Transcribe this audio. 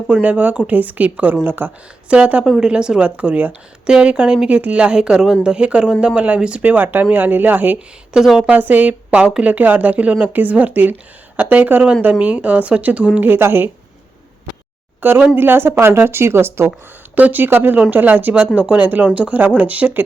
पूर्ण बघा, कुठे स्किप करू नका. चला आता आपण व्हिडिओला सुरुवात करूया. तर या ठिकाणी मी घेतलेलं आहे करवंद. हे करवंद मला 20 रुपये वाटा मिळालेलं आहे. तर जवळपास हे पाव किलो किंवा अर्धा किलो नक्कीच भरतील. आता हे करवंद मी स्वच्छ धुवून घेत आहे. करवंदीला असा पांढरा चीक असतो, तो चीक आपल्या लोणच्याला अजिबात नको, नाही तर लोणचं खराब होण्याची शक्यता.